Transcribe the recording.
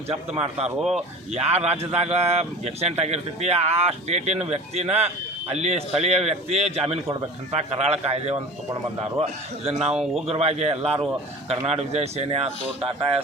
ಜಪ್ತ್ ಮಾಡ್ತಾರೋ, ಯಾವ ರಾಜ್ಯದಾಗ ಆಕ್ಸಿಡೆಂಟ್ ಆಗಿರ್ತೈತಿ ಆ ಸ್ಟೇಟಿನ ವ್ಯಕ್ತಿನ ಅಲ್ಲಿ ಸ್ಥಳೀಯ ವ್ಯಕ್ತಿ ಜಾಮೀನು ಕೊಡ್ಬೇಕಂತ ಕರಾಳ ಕಾಯ್ದೆ ಒಂದು ತೊಗೊಂಡು ಬಂದಾರು. ಇದನ್ನು ನಾವು ಉಗ್ರವಾಗಿ ಎಲ್ಲರೂ ಕರ್ನಾಟಕ ವಿಜಯ ಸೇನೆ ಆಯ್ತು, ಟಾಟಾ.